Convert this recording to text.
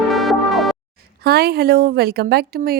Hi, hello, welcome back to my